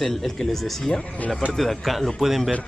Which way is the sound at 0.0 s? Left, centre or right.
Centre.